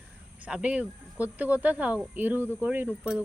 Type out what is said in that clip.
அப்படியே கொத்து கொத்தாக சாகும். 20 கோழி 30.